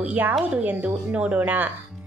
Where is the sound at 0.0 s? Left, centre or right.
Right.